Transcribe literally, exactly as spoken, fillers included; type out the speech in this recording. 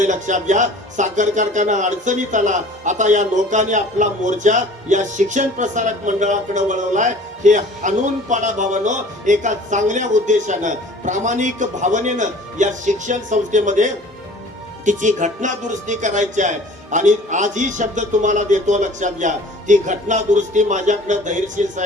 लक्षात घ्या, साखर कारखाना अडचणीत आला. आता या लोकांनी आपला मोर्चा या शिक्षण प्रसारक मंडळाकडे वळवलाय. हे हाणून पाडा भावानो, एका चांगल्या उद्देशानं, प्रामाणिक भावनेनं या शिक्षण संस्थेमध्ये तिची घटना दुरुस्ती करायची आहे. आणि आजही शब्द तुम्हाला देतो, लक्षात घ्या, ती घटना दुरुस्ती माझ्याकडे धैर्यशील साहेब.